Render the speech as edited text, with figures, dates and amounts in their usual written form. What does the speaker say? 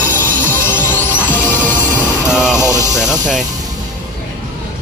Hold and spin. Okay.